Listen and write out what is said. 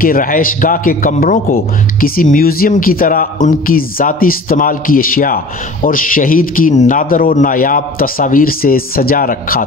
के रहाइशगाह के कमरों को किसी म्यूज़ियम की तरह उनकी ज़ाती इस्तेमाल की अशिया और शहीद की नादर और नायाब तस्वीर से सजा रखा।